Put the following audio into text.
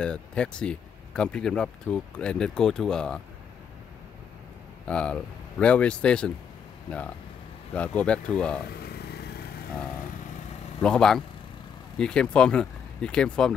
Taxi come pick them up to and then go to railway station, go back to Luang Prabang. He came from